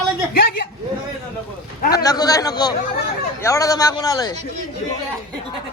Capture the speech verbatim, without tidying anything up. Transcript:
नको काय नको, एवढा तर मागून आलोय.